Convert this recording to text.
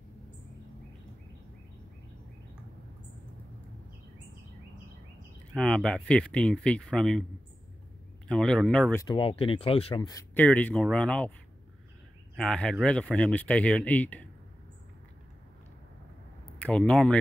About 15 feet from him. I'm a little nervous to walk any closer. I'm scared he's going to run off. I had rather for him to stay here and eat, because normally